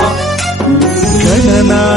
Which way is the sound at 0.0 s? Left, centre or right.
Centre.